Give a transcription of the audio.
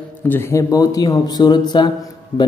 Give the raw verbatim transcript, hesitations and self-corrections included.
जो है बहुत ही खूबसूरत सा।